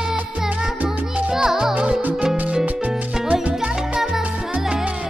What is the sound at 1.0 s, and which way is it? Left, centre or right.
Music, right.